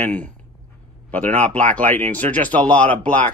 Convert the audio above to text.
But they're not black lightnings. They're just a lot of black.